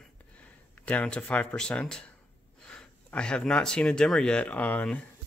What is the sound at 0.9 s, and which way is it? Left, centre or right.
Speech, centre.